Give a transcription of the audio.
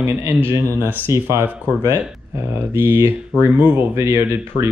An engine in a C5 Corvette. The removal video did pretty